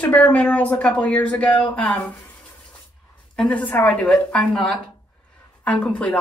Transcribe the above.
To bareMinerals a couple years ago, and this is how I do it. I'm complete